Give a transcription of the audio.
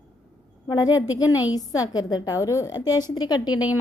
വളരെയധികം നൈസാക്കരുത് കേട്ടോ, ഒരു അത്യാവശ്യത്തിന് കട്ടിയുണ്ടെങ്കിൽ.